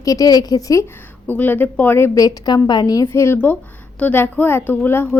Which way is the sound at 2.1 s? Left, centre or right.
Left.